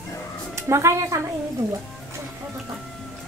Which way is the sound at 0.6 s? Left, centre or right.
Right.